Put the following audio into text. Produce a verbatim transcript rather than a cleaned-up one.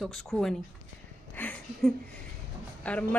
Kuwani.